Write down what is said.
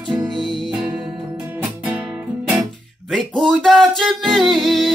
De mim. Vem cuidar de mim.